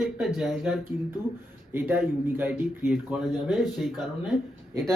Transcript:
প্রত্যেকটা জায়গার কিন্তু এটা unique ID create করা যাবে। সেই কারণে এটা।